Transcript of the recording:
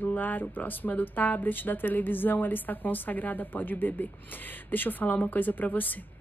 Celular, ou próxima do tablet, da televisão, ela está consagrada, pode beber. Deixa eu falar uma coisa para você.